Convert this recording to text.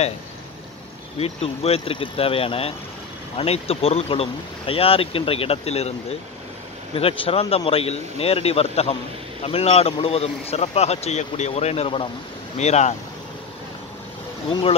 வீட்டு உபயோகத்திற்கு தேவையான அனைத்து பொருட்களும் தயாரிக்கின்ற இடத்திலிருந்து மிகச்சிறந்த முறையில் நேரடி வர்த்தகம் தமிழ்நாடு முழுவதும் சிறப்பாக செய்யக்கூடிய ஒரே நிறுவனம் மீரான். உங்களது.